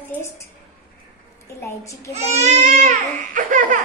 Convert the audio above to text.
Test इलायची के दाने।